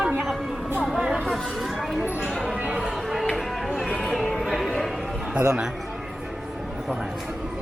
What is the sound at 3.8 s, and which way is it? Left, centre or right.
Music, centre.